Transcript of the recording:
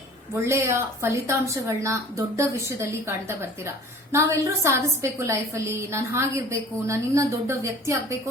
ಒಳ್ಳೆಯ ಫಲಿತಾಂಶಗಳನ್ನ ದೊಡ್ಡ ವಿಷಯದಲ್ಲಿ ಕಾಣ್ತಾ ಬರ್ತೀರಾ. ನಾವೆಲ್ಲರೂ ಸಾಧಿಸ್ಬೇಕು ಲೈಫಲ್ಲಿ, ನಾನು ಹಾಗಿರ್ಬೇಕು, ನಾನು ಇನ್ನ ದೊಡ್ಡ ವ್ಯಕ್ತಿ ಆಗ್ಬೇಕು.